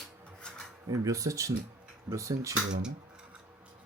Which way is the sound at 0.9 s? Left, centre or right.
Right.